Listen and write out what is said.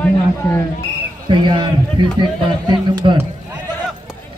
तैयार फिर से एक बार 3 नंबर।